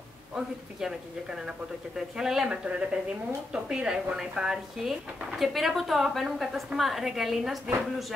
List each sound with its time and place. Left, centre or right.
0.3 s a woman's voice: centre